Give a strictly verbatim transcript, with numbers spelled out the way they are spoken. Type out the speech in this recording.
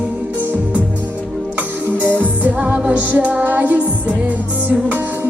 Не заважає серцю.